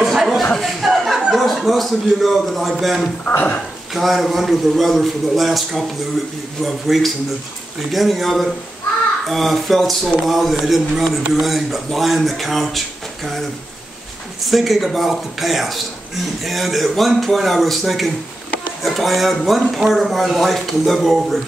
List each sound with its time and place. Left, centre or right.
0.0 s a sound: centre
0.8 s chuckle: centre
1.3 s speech: centre
3.3 s speech: left
3.9 s speech: centre
14.5 s speech: centre